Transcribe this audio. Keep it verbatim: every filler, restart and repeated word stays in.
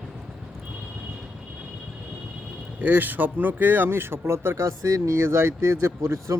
এই স্বপ্নকে আমি সফলতার কাছে নিয়ে যাইতে যে পরিশ্রম।